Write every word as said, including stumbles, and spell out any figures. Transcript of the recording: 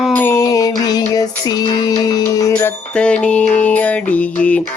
மேவிய சீரத்தனே அடியேன்.